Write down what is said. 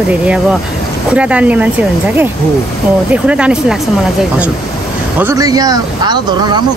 धेरै अब खुट्टा तान्ने मान्छे हुन्छ कि, हो त्यो खुट्टा तान्ने जस्तो लाग्छ मलाई चाहिँ एकदम। हजुरले यहाँ आरा धर्न राम्रो।